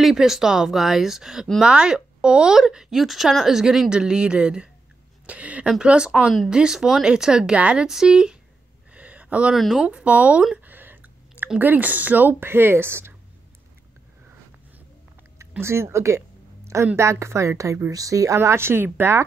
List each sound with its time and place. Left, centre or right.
0.0 s speech: centre
8.9 s a sound: centre
9.8 s speech: centre; by 13.1 s right
15.6 s speech: right